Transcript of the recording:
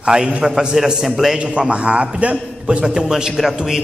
Aí a gente vai fazer a assembleia de forma rápida, depois vai ter um lanche gratuito.